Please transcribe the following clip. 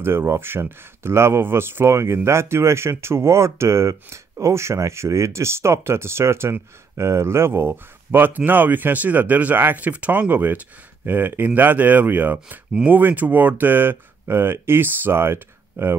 The eruption, the lava was flowing in that direction toward the ocean. Actually, it stopped at a certain level, but now you can see that there is an active tongue of it in that area moving toward the east side.